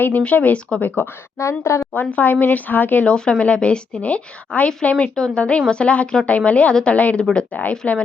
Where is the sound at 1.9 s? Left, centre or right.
Left.